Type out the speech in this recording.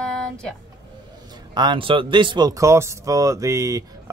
And so this will cost for the